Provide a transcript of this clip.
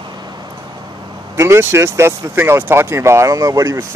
Delicious, that's the thing I was talking about. I don't know what he was